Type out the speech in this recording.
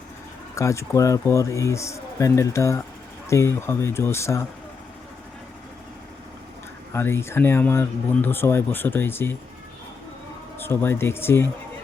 কাজ করার পর এই প্যান্ডেলটাতে হবে জলসা। আর এইখানে আমার বন্ধু সবাই বসে রয়েছে, সবাই দেখছে।